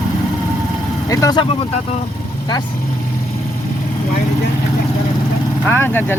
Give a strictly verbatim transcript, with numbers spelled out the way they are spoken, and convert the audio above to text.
Ito, saan papunta to? Tas? Ah, hanggang dyan.